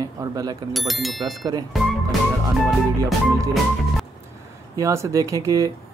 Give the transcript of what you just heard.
और bell icon के button को प्रेस करें ताकि हर आने वाली वीडियो आपको मिलती रहे। यहाँ से देखें कि।